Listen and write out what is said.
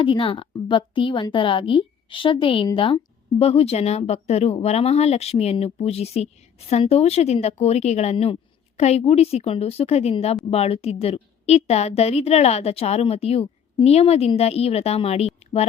ದಿನ ಭಕ್ತಿವಂತರಾಗಿ ಶ್ರದ್ಧೆಯಿಂದ ಬಹುಜನ ಭಕ್ತರು ವರಮಹಾಲಕ್ಷ್ಮಿಯನ್ನು ಪೂಜಿಸಿ ಸಂತೋಷದಿಂದ ಕೋರಿಕೆಗಳನ್ನು ಕೈಗೂಡಿಸಿಕೊಂಡು ಸುಖದಿಂದ ಬಾಳುತ್ತಿದ್ದರು. ಇತ್ತ ದರಿದ್ರಳಾದ ಚಾರುಮತಿಯು ನಿಯಮದಿಂದ ಈ ವ್ರತ ಮಾಡಿ.